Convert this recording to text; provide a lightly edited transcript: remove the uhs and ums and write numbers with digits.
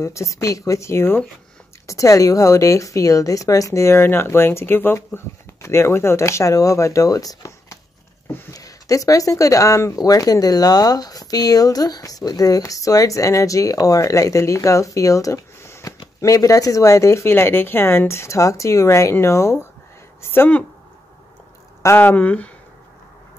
To speak with you, to tell you how they feel. This person, they are not going to give up there without a shadow of a doubt. This person could work in the law field, the swords energy, or like the legal field. Maybe that is why they feel like they can't talk to you right now. Some